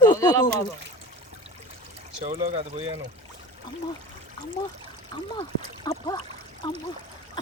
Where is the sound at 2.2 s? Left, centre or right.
Centre.